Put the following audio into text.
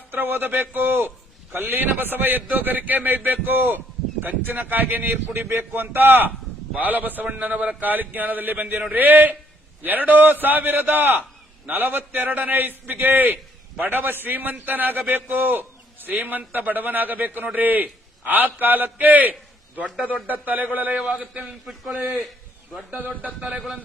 ಓದಬೇಕು, ಕಲ್ಲಿನ ಬಸವ ಎದ್ದು ಗರಿಕೆ ಮೇಯ್ಬೇಕು, ಕಂಚಿನ ಕಾಗೆ ನೀರು ಕುಡಿಬೇಕು ಅಂತ ಬಾಲಬಸವಣ್ಣನವರ ಕಾಲಿಜ್ಞಾನದಲ್ಲಿ ಬಂದಿ ನೋಡ್ರಿ. 2042ನೇ ಇಸ್ವಿಗೆ ಬಡವ ಶ್ರೀಮಂತನಾಗಬೇಕು, ಶ್ರೀಮಂತ ಬಡವನಾಗಬೇಕು ನೋಡ್ರಿ. ಆ ಕಾಲಕ್ಕೆ ದೊಡ್ಡ ದೊಡ್ಡ ತಲೆಗಳ ಲಯವಾಗುತ್ತೆ, ನೆನ್ಪಿಟ್ಕೊಳ್ಳಿ. ದೊಡ್ಡ ದೊಡ್ಡ ತಲೆಗಳಂದ್ರೆ.